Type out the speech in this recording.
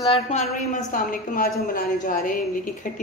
अस्सलाम वालेकुम। आज हम बनाने जा रहे हैं इमली की खट्टी।